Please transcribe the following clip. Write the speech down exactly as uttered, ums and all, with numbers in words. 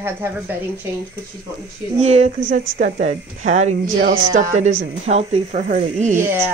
I have to have her bedding changed because she's wanting to chew that. Yeah, because that's got that padding gel Yeah. stuff that isn't healthy for her to eat. Yeah.